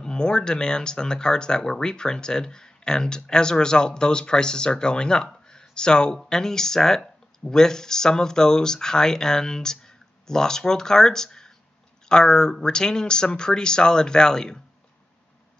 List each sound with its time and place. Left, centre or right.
0.0 s speech: centre